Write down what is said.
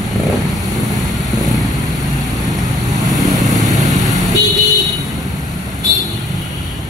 (no speech)